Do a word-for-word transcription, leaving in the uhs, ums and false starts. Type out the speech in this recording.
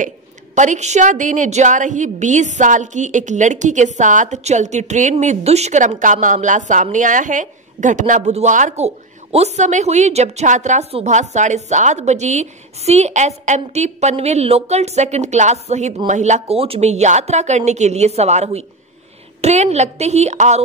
परीक्षा देने जा रही बीस साल की एक लड़की के साथ चलती ट्रेन में दुष्कर्म का मामला सामने आया है। घटना बुधवार को उस समय हुई जब छात्रा सुबह साढ़े सात बजे C S M T Panvel local second class सहित महिला कोच में यात्रा करने के लिए सवार हुई। ट्रेन लगते ही आरोपी।